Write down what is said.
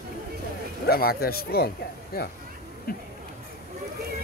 Hij maakt een sprong. Ja.